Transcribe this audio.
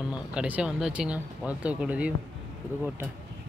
கடைசியாக வந்தாச்சுங்க வளத்தக்குழுதி புதுக்கோட்டை.